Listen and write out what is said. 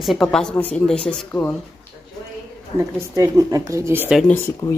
Kasi papasok na si Inday sa school. Nag-registered na si Kuya.